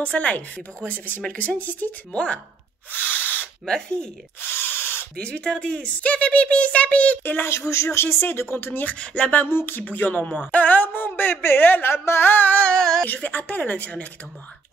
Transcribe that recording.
Dans sa life. Et pourquoi ça fait si mal que ça, une cystite? Moi, ma fille, 18h10. J'ai fait pipi, ça pique. Et là, je vous jure, j'essaie de contenir la mamou qui bouillonne en moi. Ah, mon bébé, elle a mal. Et je fais appel à l'infirmière qui est en moi.